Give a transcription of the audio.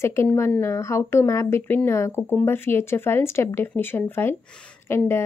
Second one, how to map between Cucumber feature file and step definition file. And